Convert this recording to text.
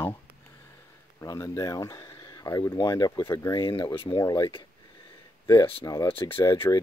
Running down, I would wind up with a grain that was more like this. Now that's exaggerated.